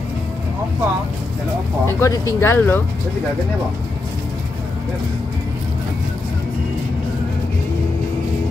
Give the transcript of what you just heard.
Apa? Jaluk apa? Engko ditinggal lho. Wis tinggal kene apa?